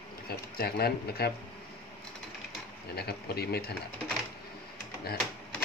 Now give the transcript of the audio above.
นะครับจากนั้นนะครับ เดี๋ยวนะครับพอดีไม่ถนัด นะฮะ